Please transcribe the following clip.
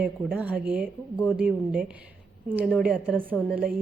ಕೂಡ. ಹಾಗೆಯೇ ಗೋಧಿ ಉಂಡೆ ನೋಡಿ, ಅತ್ರಸವನ್ನೆಲ್ಲ.